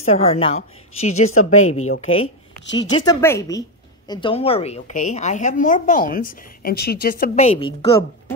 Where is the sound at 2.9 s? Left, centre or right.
Centre.